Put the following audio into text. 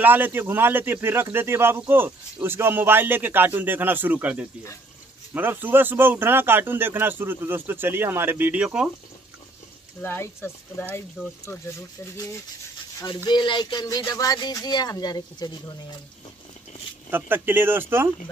ला लेती है, घुमा लेती है, फिर रख देती है बाबू को, उसके बाद मोबाइल लेके कार्टून देखना शुरू कर देती है। मतलब सुबह सुबह उठना, कार्टून देखना शुरू। तो दोस्तों चलिए हमारे वीडियो को लाइक सब्सक्राइब दोस्तों जरूर करिए और बेल आइकन भी दबा दीजिए। हम जा रहे खिचड़ी धोने अब। तब तक के लिए दोस्तों।